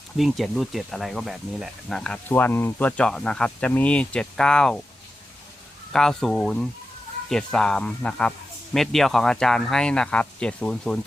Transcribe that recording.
วิ่ง7รูด7อะไรก็แบบนี้แหละนะครับ ส่วนตัวเจาะนะครับจะมี 79 90 73 นะครับ เม็ดเดียวของอาจารย์ให้นะครับ 7007